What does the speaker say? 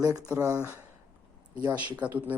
Електроящика тут.